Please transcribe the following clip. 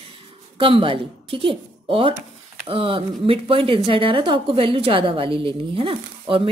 कम वाली, ठीक है। और mid point inside आ रहा है तो आपको वैल्यू ज्यादा वाली लेनी है ना, और।